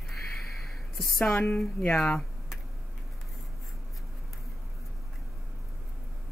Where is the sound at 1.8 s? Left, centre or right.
Centre.